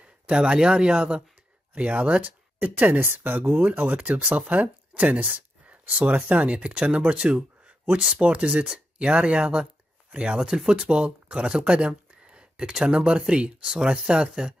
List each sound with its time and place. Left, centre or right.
0.0 s speech: centre
5.0 s a sound: right
5.9 s speech: right